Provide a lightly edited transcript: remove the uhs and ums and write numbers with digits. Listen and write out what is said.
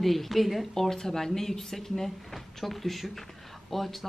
Değil. Beli orta bel. Ne yüksek ne çok düşük. O açıdan.